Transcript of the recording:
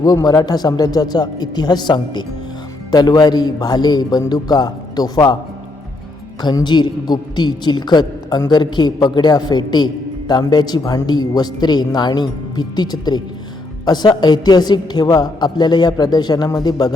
व मराठा साम्राज्याचा इतिहास सांगते. तलवारी, भाले, बंदुका, तोफा, खंजीर, गुप्ती, चिलखत, अंगरखे, पगड्या, फेटे, तांब्याची भांडी, वस्त्रे, नाणी, भित्तिचित्रे असा ऐतिहासिक ठेवा आपल्याला या प्रदर्शनामध्ये बघायला.